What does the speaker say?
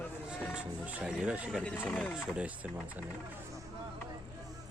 সেই সুন্দর শাহিন। এবার শিকারের পিছনে সরে এসেছেন মাঝখানে।